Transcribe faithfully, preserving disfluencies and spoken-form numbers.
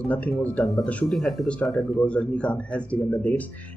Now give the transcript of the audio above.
Nothing was done, but the shooting had to be started because Rajinikanth has given the dates.